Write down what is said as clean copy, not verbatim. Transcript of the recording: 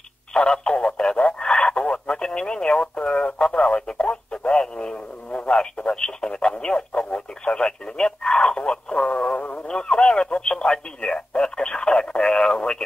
Расколотая, да, вот, но тем не менее я вот собрал эти кости, да, и не знаю, что дальше с ними там делать, пробовать их сажать или нет, вот, не устраивает, в общем, обилие, да, скажем так, в этих.